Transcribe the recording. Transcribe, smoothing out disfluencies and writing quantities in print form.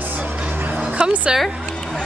Come, sir.